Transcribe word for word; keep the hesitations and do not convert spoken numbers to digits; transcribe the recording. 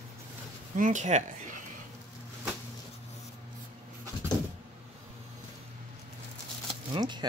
Okay. Okay.